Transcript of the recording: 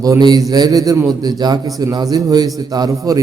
বনি ইসরায়েলীদের মধ্যে যা কিছু নাজিল হয়েছে তার উপর।